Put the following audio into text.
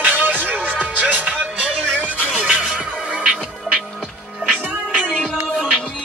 Just pop bubbly in the cooler.